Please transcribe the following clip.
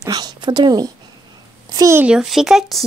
Ai, vou dormir. Filho, fica aqui.